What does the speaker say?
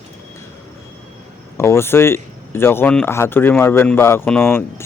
অবশ্যই যখন হাতুড়ি মারবেন বা কোনো।